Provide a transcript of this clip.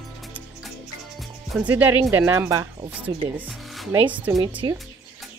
Considering the number of students. Nice to meet you.